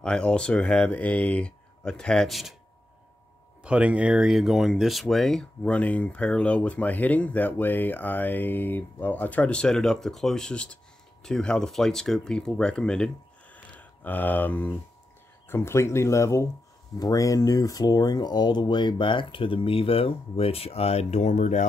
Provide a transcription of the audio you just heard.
I also have a attached putting area going this way, running parallel with my hitting. That way I tried to set it up the closest to how the FlightScope people recommended. Completely level, brand new flooring all the way back to the Mevo, which I dormered out.